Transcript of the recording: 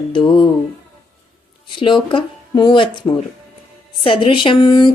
ಶ್ಲೋಕ 33. ಸದೃಶಂ.